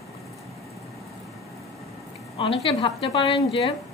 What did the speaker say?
অনেকে ভাবতে পারেন যে